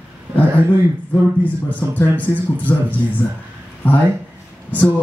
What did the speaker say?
I know you're very busy, but sometimes sinzi ukuntu tuzabigenza. Alright? So.